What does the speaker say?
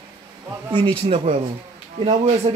Yine içinde koyalım. Yine bu mesela.